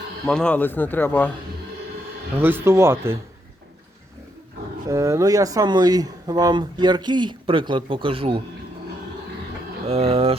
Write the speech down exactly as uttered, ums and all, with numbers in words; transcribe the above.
Мангалець не треба глистувати. Е, ну, я самий вам яркий приклад покажу. Е,